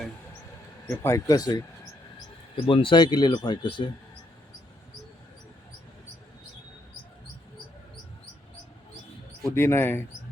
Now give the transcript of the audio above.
हे फायकस आहे, हे बोन्साय केलेलं फायकस आहे. पुदिना आहे.